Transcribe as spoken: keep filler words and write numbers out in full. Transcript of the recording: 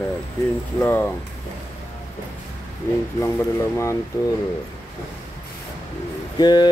Kinclong. Kinclong bade mantul. Oke.